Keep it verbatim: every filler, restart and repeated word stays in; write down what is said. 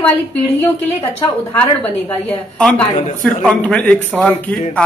वाली पीढ़ियों के लिए एक अच्छा उदाहरण बनेगा यह। अंत सिर्फ अंत में एक सवाल की।